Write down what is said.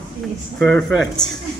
Perfect.